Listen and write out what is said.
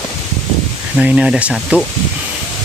Nah, ini ada satu.